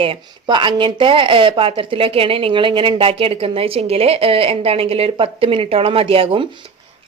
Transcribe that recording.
അപ്പോൾ അങ്ങനത്തെ പാത്രത്തിലൊക്കെയാണ് നിങ്ങളിങ്ങനെ ഉണ്ടാക്കിയെടുക്കുന്നത് വെച്ചെങ്കിൽ എന്താണെങ്കിലും ഒരു 10 മിനിറ്റോളം മതിയാകും.